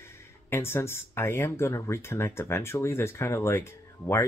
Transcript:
And since I am going to reconnect eventually, there's kind of like, why are